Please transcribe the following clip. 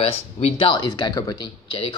Without its glycoprotein.